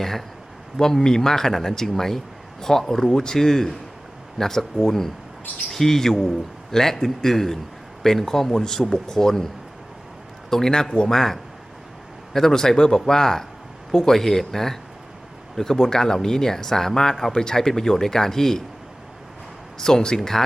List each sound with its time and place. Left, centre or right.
0.0 s speech: centre
10.5 s speech: centre
19.8 s speech: centre